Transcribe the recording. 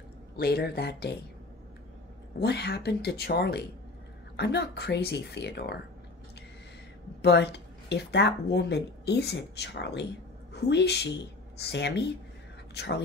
Later that day. What happened to Charlie? I'm not crazy, Theodore. But if that woman isn't Charlie, who is she? Sammy? Charlie.